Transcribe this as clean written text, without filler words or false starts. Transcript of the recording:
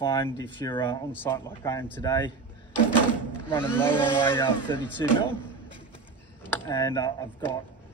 Find if you're on site like I am today, running low on my 32mm, and I've got